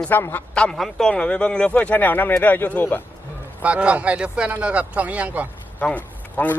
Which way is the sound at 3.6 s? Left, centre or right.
Centre.